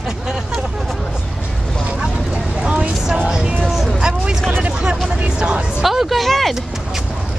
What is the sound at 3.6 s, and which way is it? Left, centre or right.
Vehicle, centre.